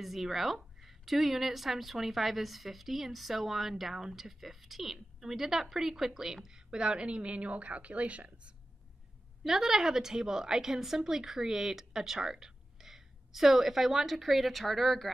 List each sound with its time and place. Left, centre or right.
0.0 s a woman's voice: centre; by 8.3 s right
9.4 s a woman's voice: centre